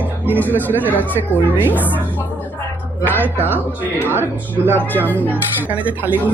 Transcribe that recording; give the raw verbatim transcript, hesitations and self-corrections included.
জিনিসগুলো ছিল সেটা হচ্ছে কোল্ড ড্রিঙ্কস, রায়তা আর গোলাপ জামুন। এখানে যে থালিগুলো।